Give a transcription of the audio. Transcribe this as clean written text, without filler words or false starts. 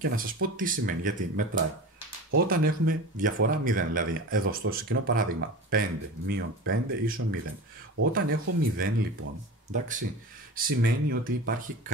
Και να σας πω τι σημαίνει, γιατί μετράει. Όταν έχουμε διαφορά 0, δηλαδή εδώ στο συγκεκριμένο παράδειγμα 5 μείον 5 ίσον 0. Όταν έχω 0 λοιπόν, εντάξει, σημαίνει ότι υπάρχει